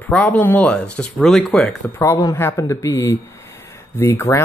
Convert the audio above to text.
Problem was, just really quick, the problem happened to be the ground.